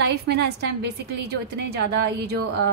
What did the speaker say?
life में ना इस टाइम बेसिकली जो इतने ज़्यादा ये जो